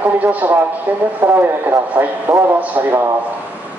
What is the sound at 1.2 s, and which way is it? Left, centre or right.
A man's voice, right.